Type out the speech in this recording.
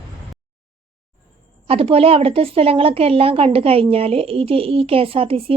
അതുപോലെ അവിടുത്തെ സ്ഥലങ്ങളൊക്കെ എല്ലാം കണ്ടു കഴിഞ്ഞാൽ ഈ KSRTC.